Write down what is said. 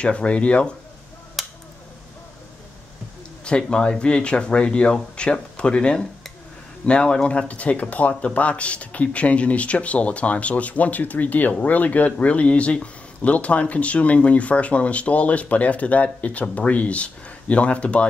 Radio. Take my VHF radio chip, put it in. Now I don't have to take apart the box to keep changing these chips all the time. So it's 1, 2, 3 deal. Really good, really easy. A little time consuming when you first want to install this, but after that, it's a breeze. You don't have to buy